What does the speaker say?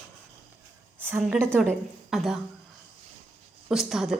സങ്കടത്തോടെ അതാ ഉസ്താദ്.